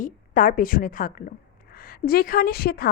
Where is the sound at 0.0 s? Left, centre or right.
Left.